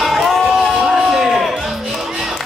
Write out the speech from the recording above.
Classic.